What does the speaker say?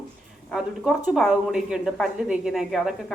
അതുകൊണ്ട് കുറച്ച് ഭാഗം കൂടിയൊക്കെ ഉണ്ട്, പല്ല് തേക്കുന്നതൊക്കെ, അതൊക്കെ.